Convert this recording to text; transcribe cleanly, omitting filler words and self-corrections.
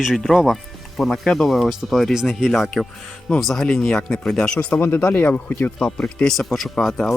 Ріжуть дрова, понакидали ось тут різних гіляків. Ну, взагалі ніяк не пройдеш. Ось там вон де далі я би хотів туди пройтися, пошукати, але.